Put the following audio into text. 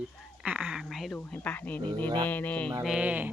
มาให้ดูเห็นปะนี่นี่นี่นี่นี่นี่